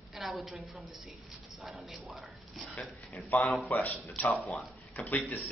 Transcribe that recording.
And I would drink from the sea, so I don't need water. Okay. And final question, the tough one. Complete this.